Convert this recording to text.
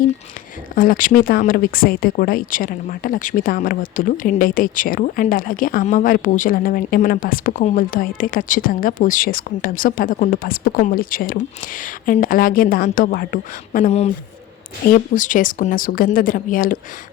లక్ష్మీ తామర విక్స్ అయితే కూడా ఇచ్చారనమాట. లక్ష్మీ తామర వత్తులు రెండు అయితే ఇచ్చారు. అండ్ అలాగే అమ్మవారి పూజలు అన్న వెంటనే మనం పసుపు కొమ్ములతో అయితే ఖచ్చితంగా పూజ చేసుకుంటాం. సో 11 పసుపు కొమ్ములు ఇచ్చారు. అండ్ అలాగే దాంతోపాటు మనము ఏ పూజ చేసుకున్న సుగంధ ద్రవ్యాలు.